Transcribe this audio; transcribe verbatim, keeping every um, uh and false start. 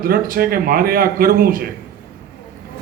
દ્રઢ છે કે મારે આ કરવું છે.